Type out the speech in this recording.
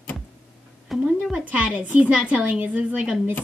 I wonder what Tad is. He's not telling us. It's like a mystery.